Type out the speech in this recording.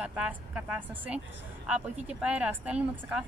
κατάσταση. Από εκεί και πέρα στέλνουμε ξεκάθαρα.